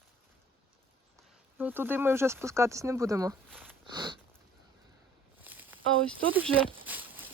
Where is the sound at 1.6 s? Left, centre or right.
Centre.